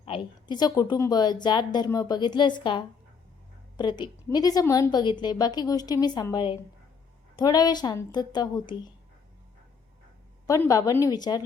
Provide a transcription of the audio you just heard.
आई, तिचं कुटुंब, जात, धर्म बघितलंस का? प्रतीक, मी तिचं मन बघितलंय, बाकी गोष्टी मी सांभाळेन. थोडा वेळ शांतता होती, पण बाबांनी विचारलं.